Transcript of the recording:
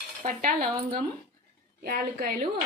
పట్టా, లవంగం, యాలక్కాయలు.